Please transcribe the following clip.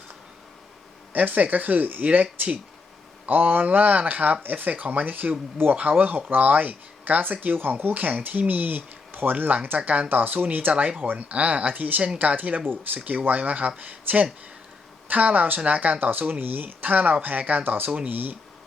เอฟเฟกก็คือ Electric Aura นะครับ เอฟเฟกของมันก็คือบวก power 600 การ์ด skill ของคู่แข่งที่มีผลหลังจากการต่อสู้นี้จะไร้ผล อาทิเช่นการ์ดที่ระบุ skill ไว้นะครับ เช่น ถ้าเราชนะการต่อสู้นี้ ถ้าเราแพ้การต่อสู้นี้